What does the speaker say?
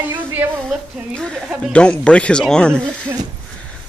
And you would be able to lift him. You would have been Don't break his arm. able to lift him.